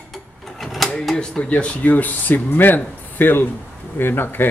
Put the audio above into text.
They used to just use cement filled in a can.